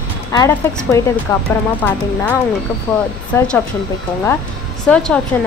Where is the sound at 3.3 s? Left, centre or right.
Centre.